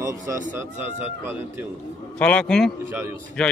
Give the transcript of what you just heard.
917 1741. Falar com? Jailson.